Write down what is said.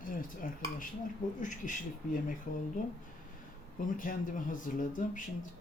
Evet arkadaşlar, bu 3 kişilik bir yemek oldu. Bunu kendime hazırladım. Şimdi